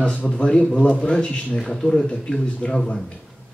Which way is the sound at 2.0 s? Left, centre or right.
Left.